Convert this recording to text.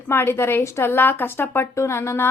ಮಾಡಿದ್ದಾರೆ. ಇಷ್ಟೆಲ್ಲ ಕಷ್ಟಪಟ್ಟು ನನ್ನನ್ನ.